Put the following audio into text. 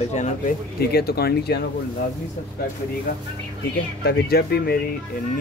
Channel पे, ठीक है। तो काइंडली चैनल को लाजमी सब्सक्राइब करिएगा, ठीक है, ताकि जब भी मेरी।